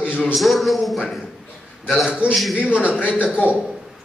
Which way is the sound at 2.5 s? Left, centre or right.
Right.